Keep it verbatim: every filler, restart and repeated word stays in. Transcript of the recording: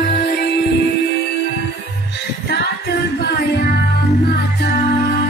Tak terbayang mata.